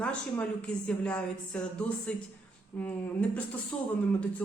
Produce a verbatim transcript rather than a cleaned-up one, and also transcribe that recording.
Наші малюки з'являються досить м, непристосованими до цього.